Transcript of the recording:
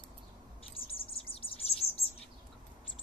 (no speech)